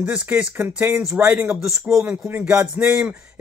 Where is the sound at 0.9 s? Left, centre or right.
Centre.